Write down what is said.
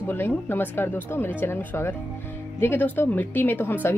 बोल रही हूँ। नमस्कार दोस्तों, मेरे चैनल में स्वागत है। देखिए दोस्तों, मिट्टी में तो हम सभी।